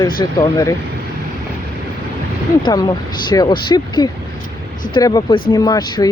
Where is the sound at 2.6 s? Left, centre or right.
Centre.